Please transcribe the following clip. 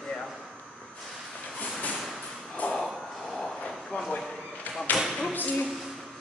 Yeah. Oh, come on, boy. Come on, boy. Oopsie.